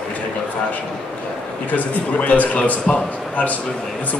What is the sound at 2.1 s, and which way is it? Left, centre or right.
Speech, left.